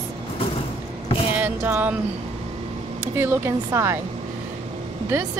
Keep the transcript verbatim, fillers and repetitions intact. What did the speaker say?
And um, if you look inside, this